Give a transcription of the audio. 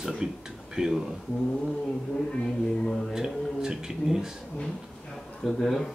A bit pale. Check kidneys. Better.